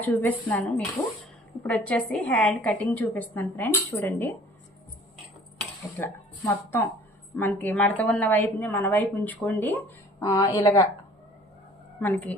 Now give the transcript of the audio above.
చూపిస్తున్నాను మీకు. ఇప్పుడు వచ్చేసి హ్యాండ్ కటింగ్ చూపిస్తున్నాను ఫ్రెండ్స్. చూడండి, ఇట్లా మొత్తం మనకి మడత ఉన్న వైపుని మన వైపు ఉంచుకోండి. ఇలాగా మనకి.